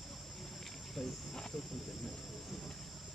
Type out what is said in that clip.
ទៅទៅទៅ។